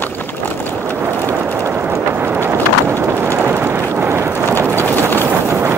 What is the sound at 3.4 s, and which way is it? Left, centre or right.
Vehicle, right.